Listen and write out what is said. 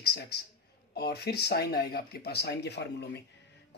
6x, और फिर sign आएगा आपके पास, साइन के फार्मूलों में।